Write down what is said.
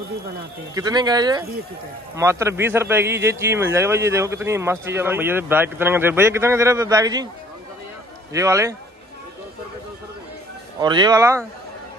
भी बनाते हैं। कितने का है ये? 20 रुपए। मात्र 20 रुपए की ये चीज मिल जाएगी भाई। ये देखो कितनी मस्त चीज है भाई। भैया बैग कितने का दे, भैया कितने का दे रहे हो बैग जी? ये वाले और ये वाला?